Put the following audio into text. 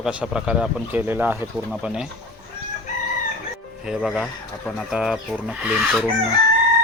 अशा प्रकारे आपण केलेलं आहे पूर्णपणे. हे बघा, आपण आता पूर्ण क्लीन करून.